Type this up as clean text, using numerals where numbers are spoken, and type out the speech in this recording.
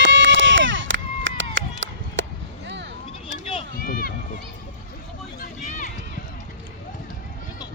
한 골이다, 한 골.